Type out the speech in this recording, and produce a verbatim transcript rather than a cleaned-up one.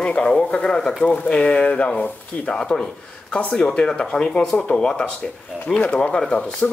人から追いかけられた恐怖、えー、談を聞いた後に、貸す予定だったファミコンソフトを渡して、みんなと別れた後すぐ。